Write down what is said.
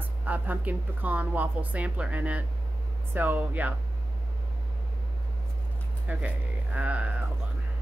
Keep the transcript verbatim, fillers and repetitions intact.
A pumpkin pecan waffle sampler in it. So, yeah. Okay, uh, hold on.